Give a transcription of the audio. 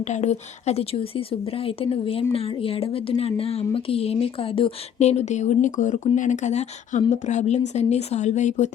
ఉంటాడు. అది చూసి శుభ్ర అయితే నువ్వేం ఏడవద్దు నాన్న, అమ్మకి ఏమీ కాదు, నేను దేవుడిని కోరుకున్నాను కదా, అమ్మ ప్రాబ్లమ్స్ అన్నీ సాల్వ్ అయిపోతాయి.